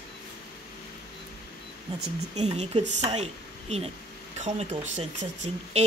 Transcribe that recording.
That's, you could say, in a comical sense, that's